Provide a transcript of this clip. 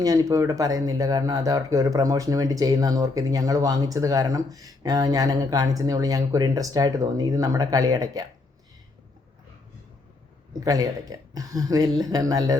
ഞാനിപ്പോൾ ഇവിടെ പറയുന്നില്ല, കാരണം അത് അവർക്ക് ഒരു പ്രൊമോഷന് വേണ്ടി ചെയ്യുന്നതെന്ന് ഓർക്ക്. ഇത് ഞങ്ങൾ വാങ്ങിച്ചത് കാരണം ഞാനങ്ങ് കാണിച്ചതേ ഉള്ളൂ. ഞങ്ങൾക്കൊരു ഇൻട്രസ്റ്റായിട്ട് തോന്നി. ഇത് നമ്മുടെ കളിയടയ്ക്ക, അതെല്ലാം നല്ല.